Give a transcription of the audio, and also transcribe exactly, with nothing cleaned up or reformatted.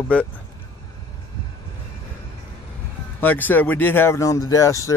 Bit. Like I said, we did have it on the dash there.